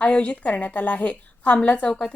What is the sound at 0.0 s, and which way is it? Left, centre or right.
Speech, left.